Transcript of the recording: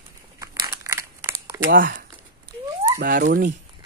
Wah, baru nih.